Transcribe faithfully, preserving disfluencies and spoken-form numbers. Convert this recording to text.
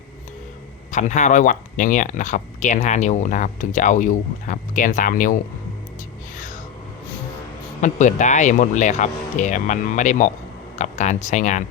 พันห้าร้อยวัตต์อย่างเงี้ยนะครับ แกน ห้า นิ้วนะครับ ถึงจะเอาอยู่นะครับ แกน สาม นิ้ว มันเปิดได้หมดเลยครับ แต่มันไม่ได้เหมาะกับการใช้งาน